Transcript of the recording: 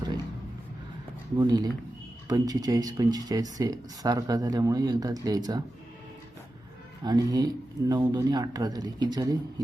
राहील. गुणिले 45 45 से सारखा झाल्यामुळे एकदाच लिहायचा. आणि हे 9 दोन्ही 18 झाले. किती झाले?